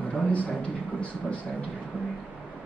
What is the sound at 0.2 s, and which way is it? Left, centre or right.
Speech, left.